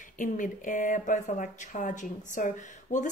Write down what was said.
in mid-air. Both are like charging. So will this